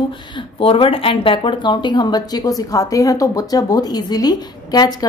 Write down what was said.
Forward and backward counting हम बच्चे को सिखाते हैं तो बच्चा बहुत इजीली कैच कर।